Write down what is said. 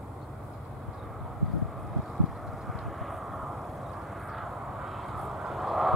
(no speech)